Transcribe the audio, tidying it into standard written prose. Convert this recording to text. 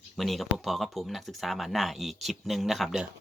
มื้อนี้ก็พบพ้อกับผมนักศึกษาบ้านนาอีกคลิปหนึ่งนะครับเด้อ